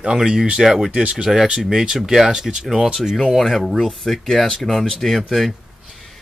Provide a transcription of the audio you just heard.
I'm going to use that with this because I actually made some gaskets, and also you don't want to have a real thick gasket on this damn thing.